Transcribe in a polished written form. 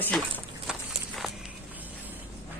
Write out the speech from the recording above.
છીએ.